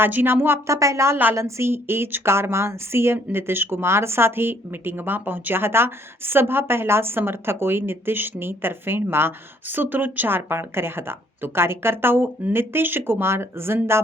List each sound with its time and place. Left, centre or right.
0.0 s speech: right
0.7 s speech: right
1.1 s speech: right
1.4 s a woman's voice: right